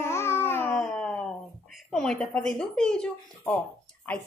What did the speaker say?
Mamãe tá fazendo vídeo. Ó, aí.